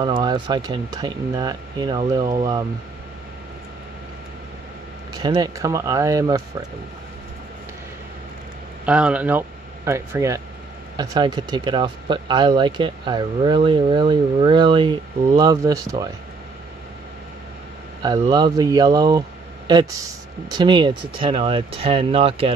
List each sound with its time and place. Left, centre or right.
0.0 s speech: centre
5.1 s speech: centre
8.8 s speech: centre
18.0 s speech: centre